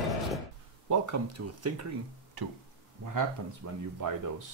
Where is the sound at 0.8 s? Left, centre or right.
Right.